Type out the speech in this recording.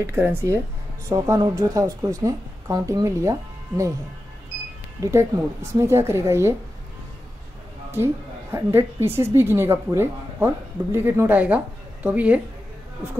Currency है, 100 का note जो था उसको इसने काउंटिंग में लिया नहीं है। डिटेक्ट मोड, इसमें क्या करेगा ये कि 100 पीसेस भी गिनेगा पूरे और डुप्लीकेट नोट आएगा तो भी ये उसको।